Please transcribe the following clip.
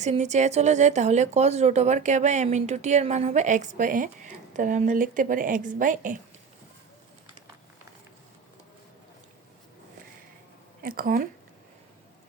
এর নিচে এ চলে যায়, তাহলে cos root over K by M into T এর মান হবে এক্স বাই এ। তাহলে আমরা লিখতে পারি এক্স বাই এ। এখন।